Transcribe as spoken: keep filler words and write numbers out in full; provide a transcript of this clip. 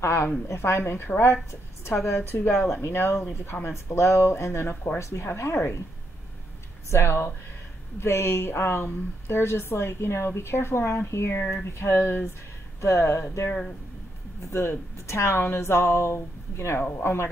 Um, if I'm incorrect, it's Tugga, Tuga, let me know. Leave the comments below. And then, of course, we have Harry. So they, um, they're just like, you know, be careful around here because the, they're, the, the town is all, you know, oh my